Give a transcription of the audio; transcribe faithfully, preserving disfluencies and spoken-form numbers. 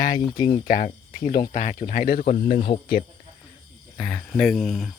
ได้จริงๆ จากที่หลวงตาจุดให้เด้อทุกคนหนึ่งหกเจ็ด นะหนึ่ง